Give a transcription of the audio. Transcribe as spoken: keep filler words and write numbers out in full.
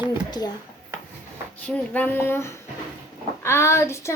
Bitti ya. Şimdi ben bunu... Aa, düşeceğim.